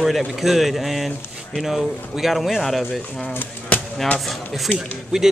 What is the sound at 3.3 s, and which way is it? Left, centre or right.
Speech, left.